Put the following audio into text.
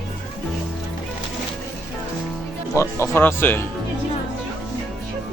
Offer আছে।